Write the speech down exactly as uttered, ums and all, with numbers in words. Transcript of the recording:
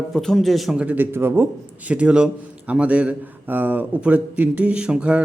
প্রথম যে সংখ্যাটি দেখতে পাবো সেটি হলো আমাদের উপরের তিনটি সংখ্যার।